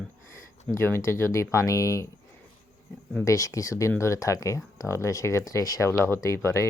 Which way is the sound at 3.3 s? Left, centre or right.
Left.